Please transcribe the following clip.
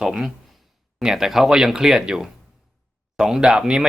ม เนี่ยแต่เขาก็ยังเครียดอยู่ สองดาบนี้ไม่